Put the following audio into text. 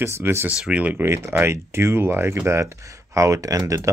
This is really great. I do like that how it ended